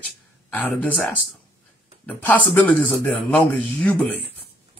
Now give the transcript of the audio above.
out of disaster. The possibilities are there as long as you believe.